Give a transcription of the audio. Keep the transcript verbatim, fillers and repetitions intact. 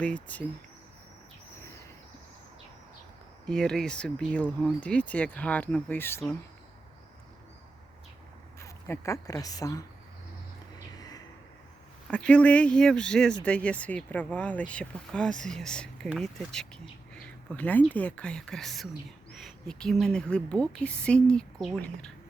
Лиці і рису білого. Дивіться, як гарно вийшло. Яка краса. Аквілегія вже здає свої права, але ще показує квіточки. Погляньте, яка я красуня, який в мене глибокий синій колір.